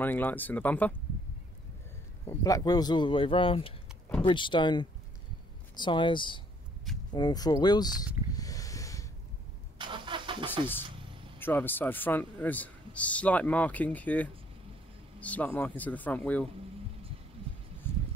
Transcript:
Running lights in the bumper. Black wheels all the way round. Bridgestone tyres on all four wheels. This is driver's side front. There's slight marking here, slight marking to the front wheel.